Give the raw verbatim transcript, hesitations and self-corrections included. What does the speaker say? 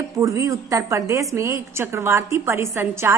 पूर्वी उत्तर प्रदेश में एक चक्रवाती परिसंचार।